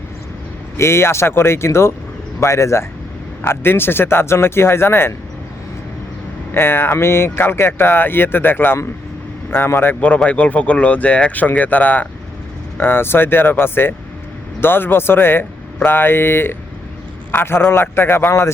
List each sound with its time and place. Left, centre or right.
0.8 s speech: left
3.4 s speech: left
6.5 s speech: left
9.9 s speech: centre; by 18.5 s left